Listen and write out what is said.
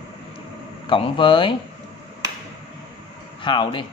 Cộng với hào đi.